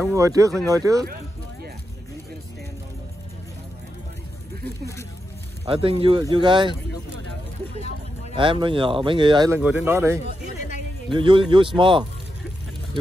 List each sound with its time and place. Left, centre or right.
0.0 s speech: centre
5.7 s speech: right
8.4 s speech: centre
10.2 s a man's voice: left
11.1 s speech: centre